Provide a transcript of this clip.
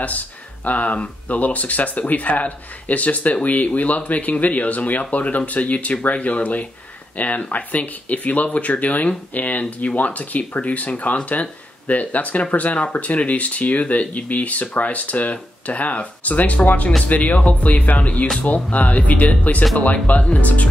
The little success that we've had is just that we loved making videos and we uploaded them to YouTube regularly. And I think if you love what you're doing and you want to keep producing content, that's going to present opportunities to you that you'd be surprised to have. So thanks for watching this video. Hopefully you found it useful. If you did, please hit the like button and subscribe.